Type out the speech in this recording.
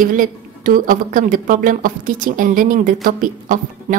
Developed to overcome the problem of teaching and learning the topic of